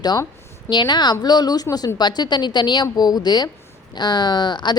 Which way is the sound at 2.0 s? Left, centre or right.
Left.